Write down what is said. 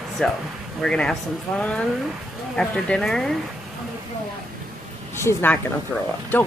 So we're gonna have some fun after dinner. She's not gonna throw up. Don't